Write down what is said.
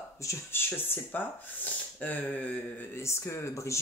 Je sais pas. Est-ce que Brigitte